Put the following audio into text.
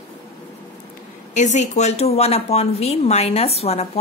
Is equal to 1 upon V minus 1 upon.